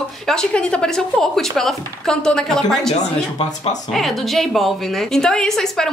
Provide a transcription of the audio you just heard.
Eu achei que a Anitta apareceu pouco, tipo, ela cantou naquela partezinha. Dela, né? Tipo, participação. É, do J Balvin, né? Então é isso, eu espero